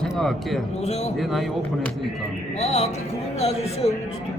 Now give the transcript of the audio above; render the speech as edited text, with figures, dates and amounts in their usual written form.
생각할게. 여보세요? 내 나이 오픈했으니까. 아, 아까 그분 아저씨.